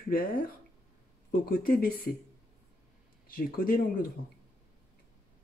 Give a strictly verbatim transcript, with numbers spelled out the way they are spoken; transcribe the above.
Au côté B C. J'ai codé l'angle droit.